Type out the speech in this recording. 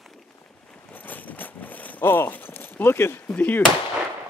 Oh, look at you.